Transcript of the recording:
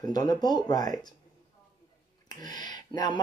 On a boat ride. Now,